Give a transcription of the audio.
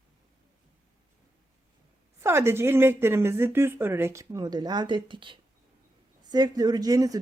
Sadece ilmeklerimizi düz örerek bu modeli elde ettik. Zevkle öreceğinizi